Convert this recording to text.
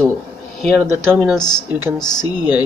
So here are the terminals you can see.